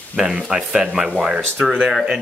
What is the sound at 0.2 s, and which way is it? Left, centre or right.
Speech, centre.